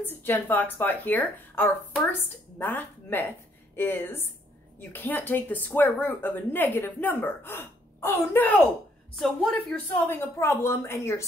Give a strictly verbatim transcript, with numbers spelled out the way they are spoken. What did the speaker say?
Jen Foxbot here. Our first math myth is you can't take the square root of a negative number. Oh no! So what if you're solving a problem and you're